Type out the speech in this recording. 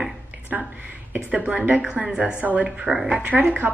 No, it's not. It's the Blender Cleanser Solid Pro. I've tried a couple.